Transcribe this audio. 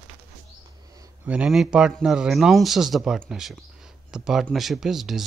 When any partner renounces the partnership, the partnership is dissolved.